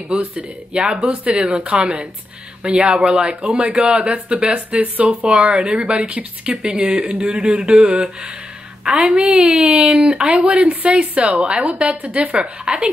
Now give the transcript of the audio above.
Boosted it. Y'all boosted it in the comments when y'all were like, oh my god, that's the best diss so far and everybody keeps skipping it and da da da da da. I mean, I wouldn't say so. I would beg to differ. I think